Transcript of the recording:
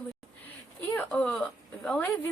Але він.